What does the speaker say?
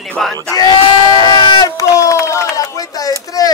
Levanta. ¡Tiempo! A la cuenta de tres.